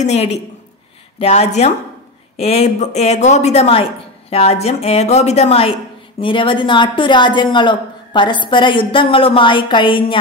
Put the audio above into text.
നേടി. രാജ്യം ഏകോപിതമായി. നിരവധി നാട്ടുരാജ്യങ്ങളും പരസ്പര യുദ്ധങ്ങളുമായി കഴിഞ്ഞ.